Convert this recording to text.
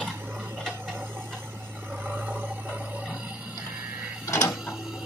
(no speech)